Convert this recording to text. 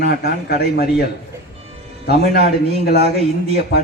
நாட்டான் கடை மறியல். தமிழ்நாடு நீங்களாக இந்திய.